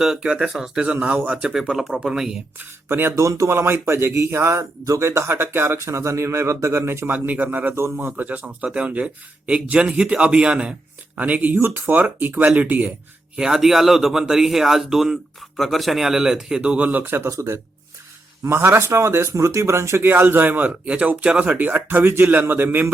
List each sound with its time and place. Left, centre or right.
0.0 s a man's voice: centre
2.6 s speech: right
3.2 s speech: right
7.1 s speech: right
8.1 s a man's voice: right
13.3 s speech: centre; by 22.9 s right